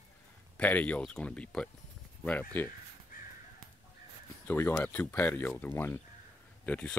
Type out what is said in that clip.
Patio is going to be put right up here. So we're going to have two patios. The one that you saw.